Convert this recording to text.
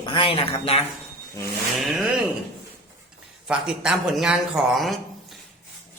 ให้นะครับนะ ฝากติดตามผลงานของ